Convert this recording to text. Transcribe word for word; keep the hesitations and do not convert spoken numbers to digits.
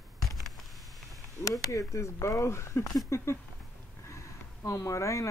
Look at this bow on Morena.